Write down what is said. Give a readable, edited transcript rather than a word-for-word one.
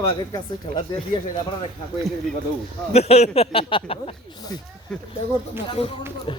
বাঘের কাছে ঠেলা দিয়ে দিয়ে সেটা আবার খা করে বিপদ। দেখো।